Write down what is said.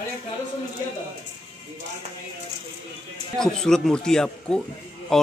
खूबसूरत मूर्ति आपको। और।